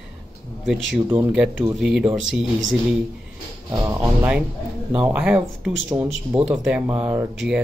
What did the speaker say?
which you don't get to read or see easily online. Now I have two stones, both of them are GIA.